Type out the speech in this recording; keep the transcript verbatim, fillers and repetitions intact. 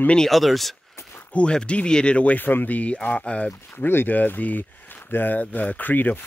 Many others who have deviated away from the uh, uh, really the, the, the, the creed of